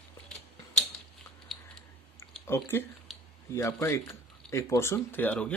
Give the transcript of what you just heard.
Okay, ये आपका एक पोर्शन तैयार हो गया।